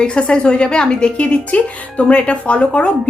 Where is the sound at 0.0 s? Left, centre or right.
Centre.